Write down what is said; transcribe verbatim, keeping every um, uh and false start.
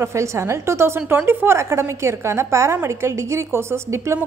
Profile channel. Two thousand twenty four academic இயருக்கான paramedical degree courses, diploma.